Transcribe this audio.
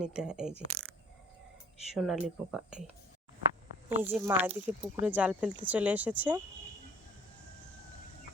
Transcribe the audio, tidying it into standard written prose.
নিতে হয়। এই যে সোনালি পোকা, এই যে মা এদিকে পুকুরে জাল ফেলতে চলে এসেছে।